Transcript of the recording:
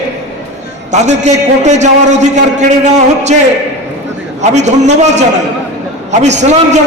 তাদেরকে কোর্টে যাওয়ার অধিকার কেড়ে নেওয়া হচ্ছে। আমি ধন্যবাদ জানাই, আমি সালাম জানাই।